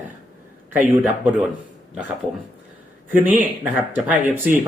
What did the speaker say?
ใครอยู่ดับบดลนะครับผม คืนนี้นะครับจะพา FC